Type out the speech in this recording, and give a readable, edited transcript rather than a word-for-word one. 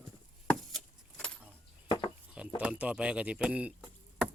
ขั้นตอนต่อไปก็จะเป็น